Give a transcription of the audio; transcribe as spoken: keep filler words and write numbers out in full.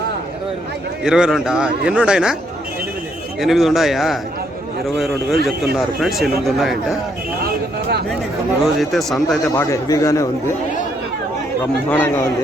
ఇరవై రెండా? ఎన్ని ఉన్నాయినా? ఎనిమిది ఉన్నాయా? ఇరవై రెండు వేలు చెప్తున్నారు ఫ్రెండ్స్, ఎనిమిది ఉన్నాయంట. ఈరోజు అయితే సంత అయితే బాగా హెవీగానే ఉంది, బ్రహ్మాండంగా ఉంది.